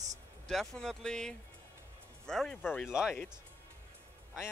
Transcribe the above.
Definitely very, very light. I